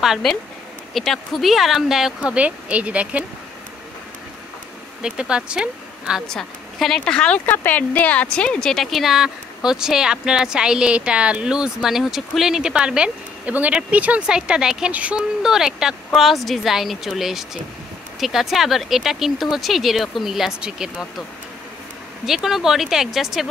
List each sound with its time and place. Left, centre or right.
0.2 s speech: centre
2.1 s speech: centre
5.0 s speech: centre
6.2 s speech: centre
7.4 s speech: left; by 8.8 s centre
8.9 s a woman's voice: centre
15.4 s a woman's voice: centre
22.2 s speech: centre